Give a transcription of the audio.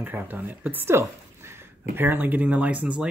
Minecraft on it. But still, apparently getting the license late.